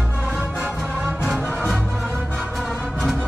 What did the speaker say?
(no speech)